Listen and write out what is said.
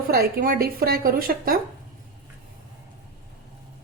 Fry किंवा deep fry करू शकता.